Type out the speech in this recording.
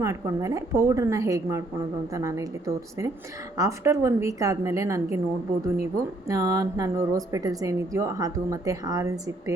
ಮಾಡ್ಕೊಂಡ್ಮೇಲೆ ಪೌಡ್ರನ್ನ ಹೇಗೆ ಮಾಡ್ಕೊಳೋದು ಅಂತ ನಾನು ಇಲ್ಲಿ ತೋರಿಸ್ತೀನಿ. After one week ಆದಮೇಲೆ ನನಗೆ ನೋಡ್ಬೋದು ನೀವು, ನಾನು ರೋಸ್ ಪೆಟಲ್ಸ್ ಏನಿದೆಯೋ ಅದು ಮತ್ತು ಆರೆಂಜ್ ಸಿಪ್ಪೆ.